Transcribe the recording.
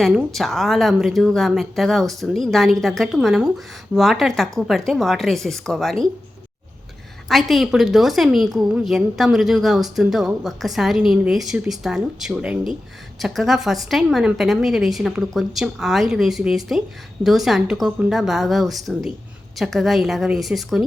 చాలా మృదువుగా మెత్తగా వస్తుంది. దానికి తగ్గట్టు మనము వాటర్ తక్కువ పడితే వాటర్ వేసేసుకోవాలి. అయితే ఇప్పుడు దోశ మీకు ఎంత మృదువుగా వస్తుందో ఒక్కసారి నేను వేసి చూపిస్తాను చూడండి. చక్కగా ఫస్ట్ టైం మనం పెనం మీద వేసినప్పుడు కొంచెం ఆయిల్ వేసి వేస్తే దోశ అంటుకోకుండా బాగా వస్తుంది. చక్కగా ఇలాగ వేసేసుకొని.